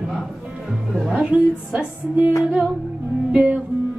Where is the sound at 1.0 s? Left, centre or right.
Centre.